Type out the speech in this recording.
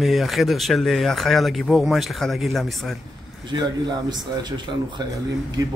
מהחדר של החייל הגיבור, מה יש לך להגיד לעם ישראל? יש לי להגיד לעם ישראל שיש לנו חיילים גיבורים.